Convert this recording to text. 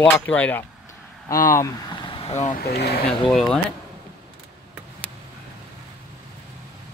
Locked right up. I don't know if that even has oil in it.